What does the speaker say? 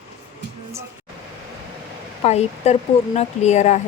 Pipe तर पूर्ण clear आहे.